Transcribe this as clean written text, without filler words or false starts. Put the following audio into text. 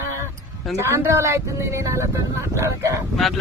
చాలా రోజులు అవుతుంది నేను వాళ్ళతో మాట్లాడక.